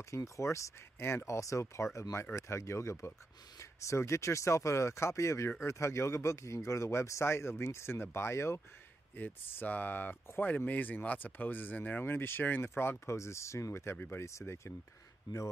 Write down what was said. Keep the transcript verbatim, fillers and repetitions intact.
Course and also part of my Earth Hug Yoga book. So get yourself a copy of your Earth Hug Yoga book. You can go to the website. The link's in the bio. It's uh, quite amazing. Lots of poses in there. I'm gonna be sharing the frog poses soon with everybody so they can know.